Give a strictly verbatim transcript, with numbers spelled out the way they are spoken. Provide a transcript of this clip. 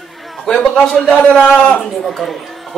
Akoy baka soldat la. Ne makaro.